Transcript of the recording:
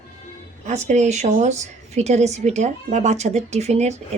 আজকের এই সহজ পিঠা রেসিপিটা বা বাচ্চাদের টিফিনের।